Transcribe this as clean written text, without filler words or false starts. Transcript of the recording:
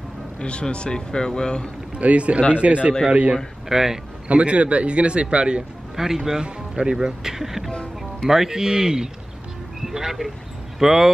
I just want to say farewell. I think he's going to say proud of you. All right. How much you going to bet? He's going to say proud of you. Proud of you, bro. Proud of you, bro. Marky. What happened? Bro.